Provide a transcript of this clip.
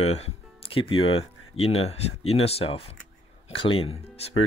Keep your inner self clean,